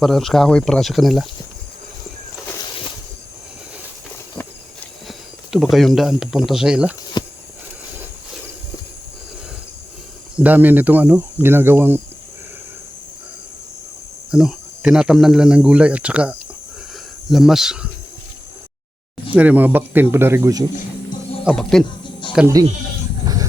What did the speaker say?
Para sa kahoy para sa kanila. Ito ba kayong daan papunta sa ila? Dami nitong ano, ginagawang ano, tinatamnan nila ng gulay at saka lamas. Ngari mga baktin pa dari guys. Ah, baktin. Kanding.